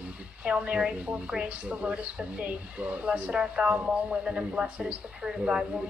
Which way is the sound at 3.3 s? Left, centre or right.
Centre.